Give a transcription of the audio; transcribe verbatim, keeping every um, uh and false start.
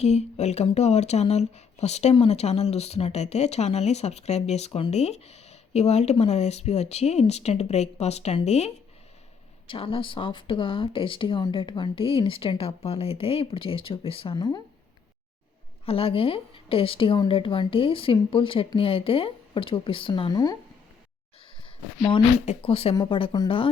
Welcome to our channel. First time మన channel చూస్తున్నట్టయితే ఛానల్ని సబ్స్క్రైబ్ చేసుకోండి. ఇవాళ మన రెసిపీ వచ్చి ఇన్స్టెంట్ బ్రేక్ఫాస్ట్ అండి. చాలా సాఫ్ట్గా టేస్టీగా ఉండేటువంటి ఇన్స్టెంట్ అప్పాలు అయితే ఇప్పుడు చేసి చూపిస్తాను. అలాగే టేస్టీగా ఉండేటువంటి సింపుల్ చట్నీ అయితే ఇప్పుడు చూపిస్తున్నాను. మార్నింగ్ ఎక్కువ శ్రమ పడకుండా.